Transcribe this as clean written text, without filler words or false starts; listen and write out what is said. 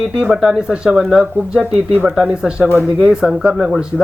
TT ಬಟಾಣಿ ಸಸ್ಯವನ್ನು ಕುಬ್ಜ TT ಬಟಾಣಿ ಸಸ್ಯಗಳೊಂದಿಗೆ ಸಂಕರಣಗೊಳಿಸಿದ.